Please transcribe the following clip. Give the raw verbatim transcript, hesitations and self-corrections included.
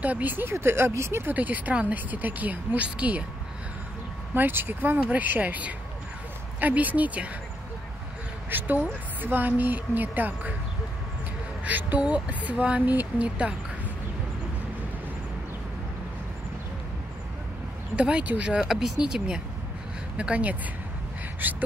Объяснить вот, объяснит вот эти странности такие мужские. Мальчики, к вам обращаюсь. Объясните, что с вами не так? Что с вами не так? Давайте уже объясните мне, наконец, что